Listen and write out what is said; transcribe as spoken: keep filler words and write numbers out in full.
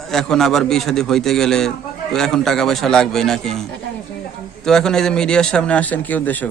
এখন আবার বিয়ে শাদী হইতে গেলে তো এখন টাকা পয়সা লাগবেই নাকি? এটাই এটাই এটাই। তো এখন এই যে মিডিয়ার সামনে আসছেন কি উদ্দেশ্য?